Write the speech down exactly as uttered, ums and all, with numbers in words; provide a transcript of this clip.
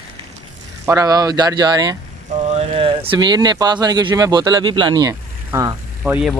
और अब हम घर जा रहे हैं। और समीर ने पास होने की खुशी में बोतल अभी पिलानी है। हाँ, और ये।